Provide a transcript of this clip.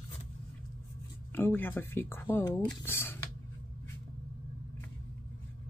Oh, we have a few quotes.